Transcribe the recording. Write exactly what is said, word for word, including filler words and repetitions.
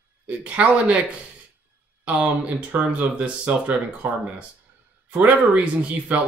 Kalanick, um, in terms of this self-driving car mess, for whatever reason, he felt